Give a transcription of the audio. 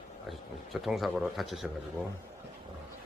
아주 교통사고로 다치셔가지고.